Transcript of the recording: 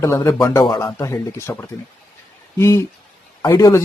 ಅಂದ್ರೆ ಬಂಡವಾಳ ಅಂತ ಹೇಳಲಿಕ್ಕೆ ಇಷ್ಟಪಡ್ತೀನಿ. ಈ ಐಡಿಯಾಲಜಿ.